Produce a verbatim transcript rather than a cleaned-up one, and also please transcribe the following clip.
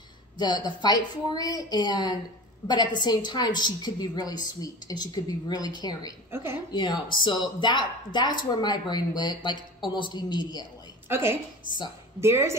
the, the fight for it. And, but at the same time, she could be really sweet and she could be really caring. Okay. You know, so that, that's where my brain went, like almost immediately. Okay. So there's